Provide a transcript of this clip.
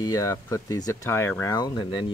Put the zip tie around, and then